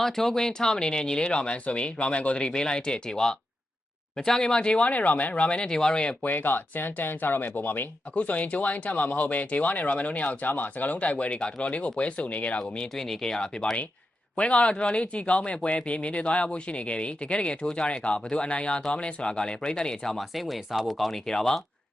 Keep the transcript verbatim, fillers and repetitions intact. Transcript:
ထိုးကွင်းထမနေနဲ့ညီလေးရာမန်ဆိုပြီးရာမန်ကိုသတိပေးလိုက်တဲ့ဒေဝ။မကြာခင်မှာဒေဝနဲ့ရာမန်ရာမန်နဲ့ဒေဝတို့ရဲ့ပွဲကကြမ်းတမ်းကြတော့မယ့်ပုံပါပဲ။အခုဆိုရင်ဂျိုးဝိုင်းထက်မှာမဟုတ်ပဲဒေဝနဲ့ရာမန်တို့နှစ်ယောက်ကြားမှာစကားလုံးတိုက်ပွဲတွေကတော်တော်လေးကိုပွဲစုံနေခဲ့တာကိုမြင်တွေ့နေခဲ့ရတာဖြစ်ပါတယ်။ပွဲကတော့တော်တော်လေးကြည်ကောင်းမဲ့ပွဲအဖြစ်မြင်တွေ့သွားရဖို့ရှိနေခဲ့ပြီ။တကယ်တကယ်ထိုးကြတဲ့အခါဘယ်သူအနိုင်ရသွားမလဲဆိုတာကလည်းပရိသတ်တွေအကြားမှာစိတ်ဝင်စားဖို့ကောင်းနေခဲ့တာပါ။